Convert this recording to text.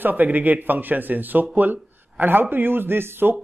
Of aggregate functions in SOQL and how to use this SOQL.